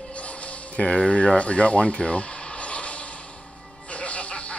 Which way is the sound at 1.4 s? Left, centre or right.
Left.